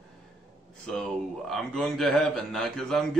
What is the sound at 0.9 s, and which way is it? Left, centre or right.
A man's voice, centre.